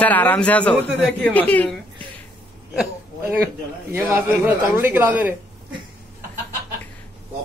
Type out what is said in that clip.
Sir आराम से हंसो। तो देखिए मास्टर, ये मास्टर पूरा चमड़ी खिला दे रे।